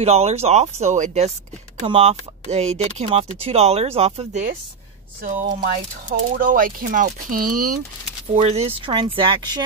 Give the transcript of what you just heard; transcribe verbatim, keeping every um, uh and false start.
dollars off. So it does come off, it did come off the two dollars off of this. So my total I came out paying for this transaction.